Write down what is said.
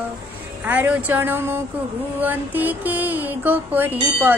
ଆର ଜନମକୁ ହୁଅନ୍ତି କି ଗୋପରୀ।